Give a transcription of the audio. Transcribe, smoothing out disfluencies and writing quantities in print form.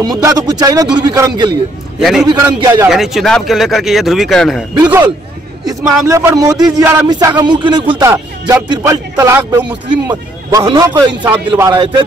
मुद्दा तो कुछ चाहिए ना ध्रुवीकरण के लिए, ध्रुवीकरण किया जा रहा है, यानी चुनाव के लेकर के ये ध्रुवीकरण है। बिल्कुल। इस मामले पर मोदी जी और अमित शाह का मुंह क्यों नहीं खुलता? जब ट्रिपल तलाक पे मुस्लिम बहनों को इंसाफ दिलवा रहे थे।